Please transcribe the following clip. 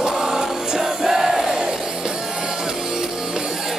Want to be.